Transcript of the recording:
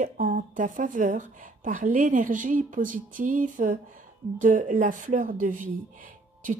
en ta faveur par l'énergie positive de la fleur de vie. Tu